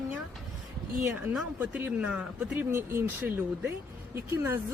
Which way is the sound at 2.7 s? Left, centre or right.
Right.